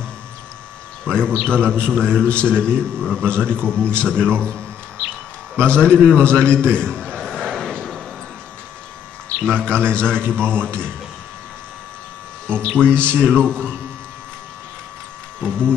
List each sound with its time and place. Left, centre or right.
1.0 s a man's voice: centre
5.6 s music: centre
5.9 s a man's voice: centre
7.3 s vehicle: centre
9.5 s a man's voice: centre
12.4 s a man's voice: left
13.2 s music: centre